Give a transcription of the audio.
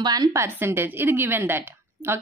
1%. ఇది given that.